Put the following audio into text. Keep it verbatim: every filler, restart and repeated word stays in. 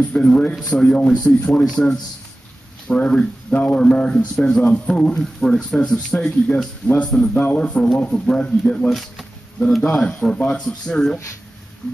Been rigged, so you only see twenty cents for every dollar American spends on food. For an expensive steak, you get less than a dollar. For a loaf of bread, you get less than a dime. For a box of cereal, you